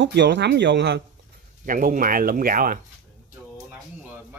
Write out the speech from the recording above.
Hút vô nó thấm vô hơn. Gần bung mài lụm gạo à. Nóng.